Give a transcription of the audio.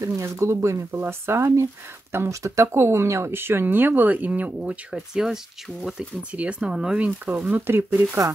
Вернее, с голубыми волосами, потому что такого у меня еще не было, и мне очень хотелось чего-то интересного, новенького. Внутри парика.